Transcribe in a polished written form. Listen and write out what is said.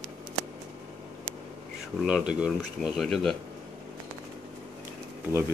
Şuralarda görmüştüm az önce de. Bulabilirim.